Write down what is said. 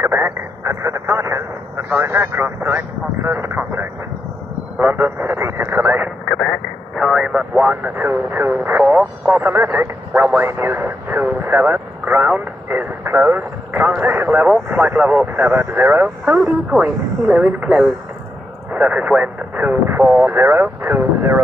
Quebec, and for departures, advise aircraft type on first contact. London City Information, Quebec, time 1224, automatic, runway in use 27, ground is closed, transition level, flight level 70. Holding point Kilo is closed. Surface wind 240, 20.